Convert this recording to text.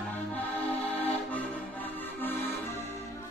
(no speech)